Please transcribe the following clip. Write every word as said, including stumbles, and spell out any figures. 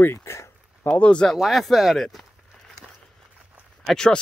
Week. All those that laugh at it. I trust.